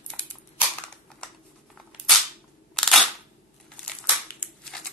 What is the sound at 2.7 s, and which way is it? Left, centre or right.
Single-lens reflex camera, centre.